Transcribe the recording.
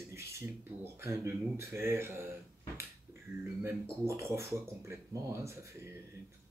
C'est difficile pour un de nous de faire le même cours trois fois complètement, hein, ça fait.